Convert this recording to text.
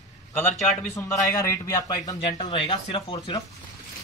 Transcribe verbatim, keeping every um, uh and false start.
Colour chart भी सुंदर आएगा, रेट भी आपका एकदम जेंटल रहेगा, सिर्फ और सिर्फ।